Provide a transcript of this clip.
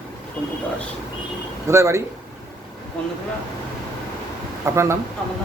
সন্তু দাস। কোথায় বাড়ি? কন্দখোলা। আপনার নাম? আমার নাম।